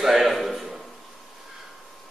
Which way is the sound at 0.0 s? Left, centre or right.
Centre.